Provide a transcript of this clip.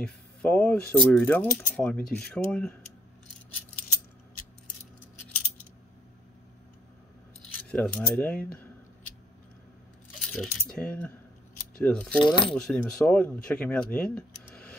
5, Sir Weary Dunlop, high mintage coin. 2018, 2010, 2014. We'll set him aside and check him out at the end.